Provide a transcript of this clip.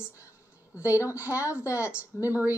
They don't have that memory.